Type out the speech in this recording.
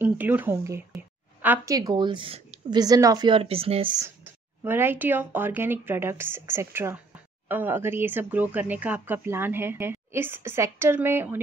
Include होंगे। आपके goals, vision of your business, variety of organic products etcetera. अगर ये सब ग्रो करने का आपका प्लान है, इस सेक्टर में होने।